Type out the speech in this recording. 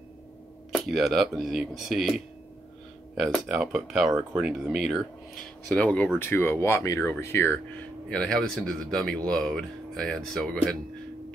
Key that up, and as you can see, has output power according to the meter. So now we'll go over to a wattmeter over here, and I have this into the dummy load, and so we'll go ahead and